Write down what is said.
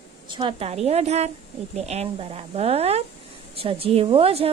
6 તારી 18, એટલે એન બરાબર 6. જેવો.